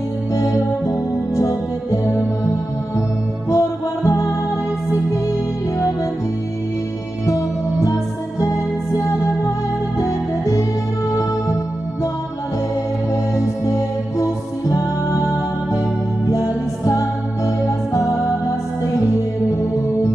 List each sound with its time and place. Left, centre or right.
0.3 s music: left
7.2 s music: left
13.1 s music: left